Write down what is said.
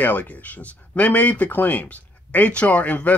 Allegations. They made the claims. HR